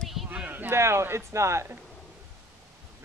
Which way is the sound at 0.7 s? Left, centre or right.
Right.